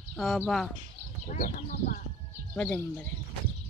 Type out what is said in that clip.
4. وده. بدل من بدل.